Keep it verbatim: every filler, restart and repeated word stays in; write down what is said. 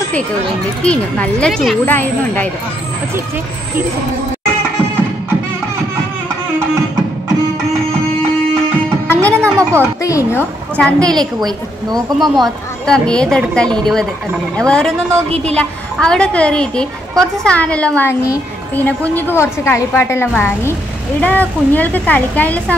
പുറത്തേക്ക് വേണ്ടി കഴിഞ്ഞു. നല്ല ചൂടായിരുന്നു ഉണ്ടായത്. അങ്ങനെ നമ്മ പുറത്ത് കഴിഞ്ഞു ചന്തയിലേക്ക് പോയി. നോക്കുമ്പോൾ മൊത്തം ഏതെടുത്താൽ ഇരുപത്. പിന്നെ വേറൊന്നും നോക്കിയിട്ടില്ല. അവിടെ കയറിയിട്ട് കുറച്ച് സാധനമെല്ലാം വാങ്ങി. പിന്നെ കുഞ്ഞിക്ക് കുറച്ച് കളിപ്പാട്ടെല്ലാം വാങ്ങി. ഇവിടെ കുഞ്ഞുങ്ങൾക്ക് കളിക്കാനുള്ള.